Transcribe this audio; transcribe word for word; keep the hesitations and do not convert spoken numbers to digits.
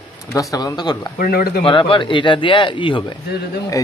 দশটা পর্যন্ত করবা। করার পর এটা দিয়ে ই হবে।